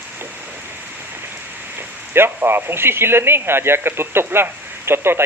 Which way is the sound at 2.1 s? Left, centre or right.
Right.